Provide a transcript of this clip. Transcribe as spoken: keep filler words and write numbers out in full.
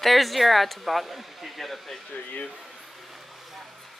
There's your uh, toboggan. We could get a picture of you.